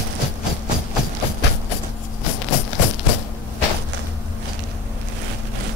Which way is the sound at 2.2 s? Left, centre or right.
Left.